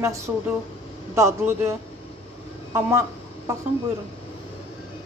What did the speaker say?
Məhsuldur, dadlıdır. Amma baxın, buyurun.